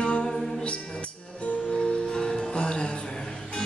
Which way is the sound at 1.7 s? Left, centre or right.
Left.